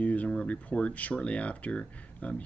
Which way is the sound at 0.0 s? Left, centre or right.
Left.